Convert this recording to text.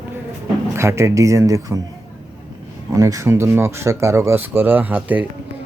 খাটের ডিজাইন দেখুন, অনেক সুন্দর নকশা কারুকাজ করা, হাতে।